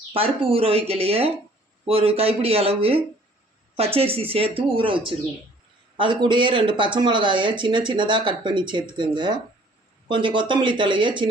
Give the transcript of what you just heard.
பருப்பு ஊற வைக்கலையே ஒரு கைப்பிடி அளவு பச்சரிசி சேர்த்து ஊற வச்சுருங்க. அது கூடயே 2 பச்சை மிளகாயை சின்ன சின்னதாக கட் பண்ணி சேர்த்துக்கோங்க. கொஞ்சம் கொத்தமல்லி தலையை சின்ன.